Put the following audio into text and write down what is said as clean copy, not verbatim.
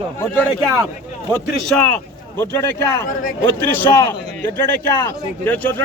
32 টাকা, 3200, 32 টাকা, 3200, 1.5 টাকা, 14।